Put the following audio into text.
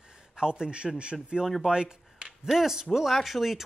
how things should and shouldn't feel on your bike. This will actually